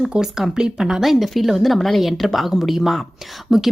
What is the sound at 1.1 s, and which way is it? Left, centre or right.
Speech, centre.